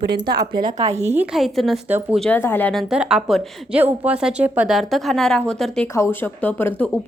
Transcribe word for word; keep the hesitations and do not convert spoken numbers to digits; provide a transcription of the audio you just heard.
पर्यंत आपल्याला काहीही खायचं नसतं. पूजा झाल्यानंतर आपण जे उपवासाचे पदार्थ खाणार आहोत तर ते खाऊ शकतो, परंतु.